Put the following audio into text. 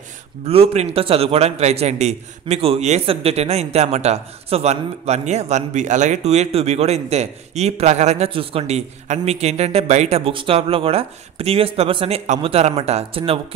Blue ప్రింట్తో చదువుకోవడానికి try చేయండి. మీకు ఏ సబ్జెక్ట్ అయినా ఇంతే అన్నమాట. So 1A 1B అలాగే 2A 2B కూడా ఇంతే, ఈ ప్రకారంగా చూసుకోండి. అండ్ మీకు ఏంటంటే బయట బుక్ స్టాప్లో కూడా ప్రీవియస్ పేపర్స్ అని అమ్ముతారన్నమాట. చిన్న బుక్.